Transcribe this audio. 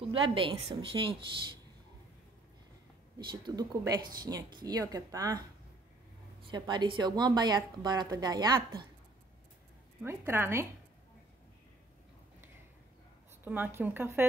Tudo é bênção, gente. Deixa tudo cobertinho aqui, ó, que é pra... Se aparecer alguma barata gaiata, não entrar, né? Vou tomar aqui um café.